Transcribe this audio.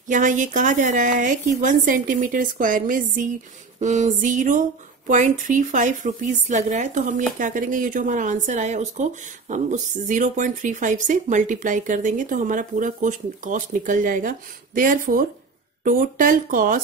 यहाँ ये कहा जा रहा है कि 1 सेंटीमीटर स्क्वायर में 0.35 रुपीज लग रहा है, तो हम ये क्या करेंगे, ये जो हमारा आंसर आया उसको हम उस 0.35 से मल्टीप्लाई कर देंगे तो हमारा पूरा कॉस्ट निकल जाएगा। Therefore total cost.